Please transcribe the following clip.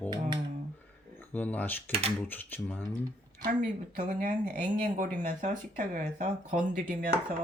그건 아쉽게도 놓쳤지만. 할미부터 그냥 앵앵거리면서 식탁에서 건드리면서.